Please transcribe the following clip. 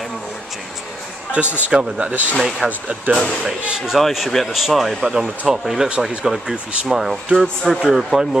I'm Lord Janesworth. Just discovered that this snake has a derp face. His eyes should be at the side, but they're on the top, and he looks like he's got a goofy smile. Derp for derp, I'm